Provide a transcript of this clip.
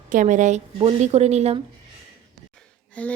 ক্যামেরায় বন্দি করে নিলাম। হ্যালো।